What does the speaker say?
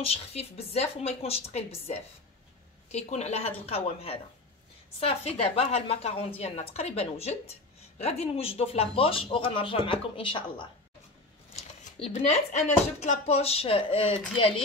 يكونش خفيف بزاف وما يكونش ثقيل بزاف، كيكون على هذا القوام هذا. صافي دابا ها الماكارون ديالنا تقريبا وجد، غادي نوجدو في la poche وغنرجع معكم ان شاء الله. البنات أنا جبت la poche ديالي.